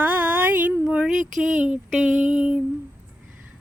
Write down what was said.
தாயின் மொழி கேட்டேன்.